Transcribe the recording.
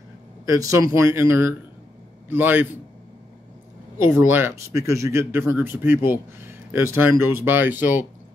at some point in their life overlaps because you get different groups of people as time goes by. So